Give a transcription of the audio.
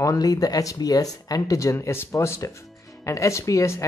Only the HBS antigen is positive, and HBS